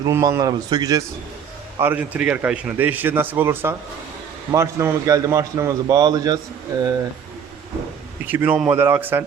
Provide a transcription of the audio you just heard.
Rulmanlarımızı sökeceğiz. Aracın triger kayışını değiştireceğiz nasip olursa. Marş dinamomuz geldi. Marş dinamomuzu bağlayacağız. 2010 model Aksen.